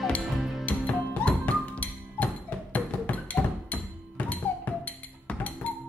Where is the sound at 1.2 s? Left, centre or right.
Left.